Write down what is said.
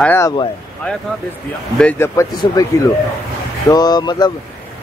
आया हुआ है? आया था, बेच दिया। बेच दिया, 25 रुपये किलो। तो मतलब।